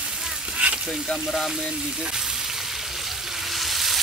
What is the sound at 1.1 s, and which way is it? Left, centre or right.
Speech, centre.